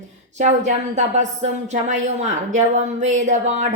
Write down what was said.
ശൗചം തപസ്സും ക്ഷമയുമാർജവം വേദപാഠ.